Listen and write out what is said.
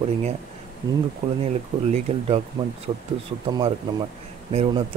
போகிறீங்க. உங்கள் குழந்தைங்களுக்கு ஒரு லீகல் டாக்குமெண்ட், சொத்து சுத்தமாக இருக்குது நம்ம நிறுவனத்தில்.